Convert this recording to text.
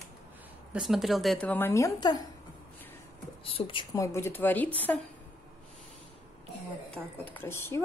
Досмотрел до этого момента. Супчик мой будет вариться. Вот так вот красиво.